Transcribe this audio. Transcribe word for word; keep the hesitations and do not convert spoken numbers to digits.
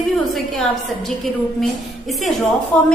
भी हो सके आप सब्जी के रूप में इसे रॉ फॉर्म में।